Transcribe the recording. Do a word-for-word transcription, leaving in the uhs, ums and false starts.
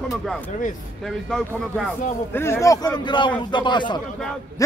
Common ground. There is. There is no common ground. There is no common ground with the bastard.